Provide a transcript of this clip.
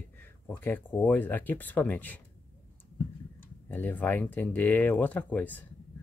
qualquer coisa, aqui principalmente, ele vai entender outra coisa.